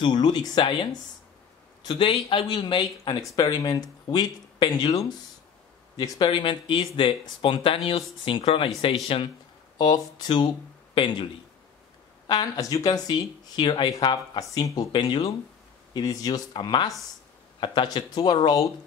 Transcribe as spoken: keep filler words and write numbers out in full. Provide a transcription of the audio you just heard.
To Ludic Science. Today I will make an experiment with pendulums. The experiment is the spontaneous synchronization of two penduli. And as you can see, here I have a simple pendulum. It is just a mass attached to a rod.